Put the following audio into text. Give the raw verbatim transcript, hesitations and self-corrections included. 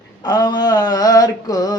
আমার।